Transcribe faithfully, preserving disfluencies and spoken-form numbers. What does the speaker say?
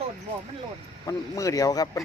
หล่นบ่มันหล่น มันมือเดียวครับมัน